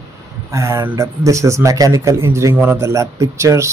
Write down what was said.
And this is mechanical engineering, one of the lab pictures.